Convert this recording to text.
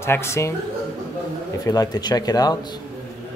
Taksim, if you'd like to check it out.